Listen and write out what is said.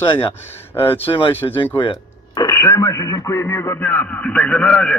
Trzymaj się, dziękuję. Trzymaj się, dziękuję, miłego dnia. Także na razie.